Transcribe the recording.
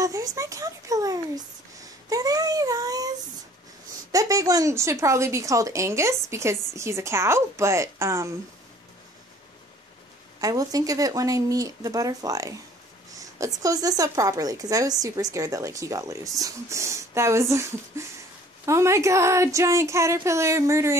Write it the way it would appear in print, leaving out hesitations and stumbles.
There's my caterpillars. There they are, you guys. That big one should probably be called Angus because he's a cow, but I will think of it when I meet the butterfly. Let's close this up properly because I was super scared that like he got loose. That was, oh my god, giant caterpillar murdering.